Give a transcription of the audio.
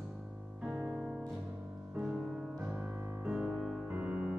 (no speech)